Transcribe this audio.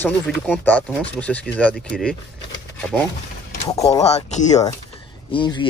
Do vídeo contato, se vocês quiserem adquirir, tá bom? Vou colar aqui, ó, e enviar.